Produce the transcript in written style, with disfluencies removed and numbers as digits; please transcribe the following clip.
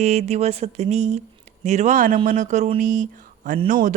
दिवसतनी निर्वाण मन करुणी. अन्नोद.